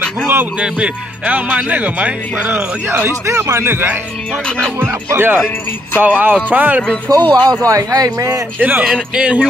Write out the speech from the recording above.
Grew up with that bitch. That was my nigga, man. But yeah, he still my nigga. I ain't fucking with I fuck Yeah. So I was trying to be cool. I was like, hey man, it's in